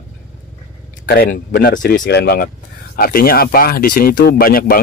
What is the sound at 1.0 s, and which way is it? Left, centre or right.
Speech, left.